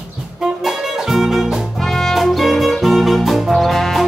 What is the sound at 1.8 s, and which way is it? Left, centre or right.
Music, centre.